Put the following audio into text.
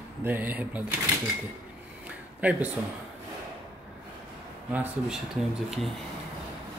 DR para PT. Aí, pessoal, nós substituímos aqui.